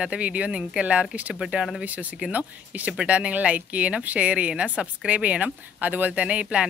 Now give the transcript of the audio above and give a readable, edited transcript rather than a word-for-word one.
ഇന്നത്തെ വീഡിയോ നിങ്ങൾക്ക് എല്ലാവർക്കും ഇഷ്ടപ്പെട്ടാണെന്ന് വിശ്വസിക്കുന്നു. ഇഷ്ടപ്പെട്ടാൽ നിങ്ങൾ ലൈക്ക് ചെയ്യണം, ഷെയർ ചെയ്യണം, സബ്സ്ക്രൈബ് ചെയ്യണം. അതുപോലെ തന്നെ ഈ പ്ലാന്റ്.